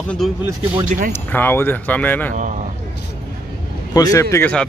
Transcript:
आपने Dubai police की board दिखाई? हाँ वो सामने है ना, हाँ। फुल सेफ्टी के साथ।